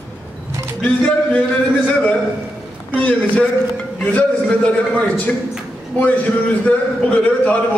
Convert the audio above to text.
Bizler üyelerimize ve ünyemize güzel hizmetler yapmak için bu ekibimizde bu göreve talip.